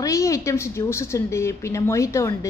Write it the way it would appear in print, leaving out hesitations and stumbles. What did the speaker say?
കുറേ items juices ഉണ്ട്, പിന്നെ മൊയ്തോ ഉണ്ട്.